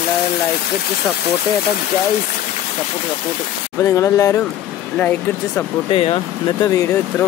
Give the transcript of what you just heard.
എല്ലാവരും ലൈക്ക് അടിച്ച് സപ്പോർട്ട് ചെയ്യട്ടോ guys, support support. അപ്പോൾ നിങ്ങളെല്ലാവരും ലൈക്ക് അടിച്ച് സപ്പോർട്ട് ചെയ്യുക. ഇന്നത്തെ വീഡിയോ ഇത്ര.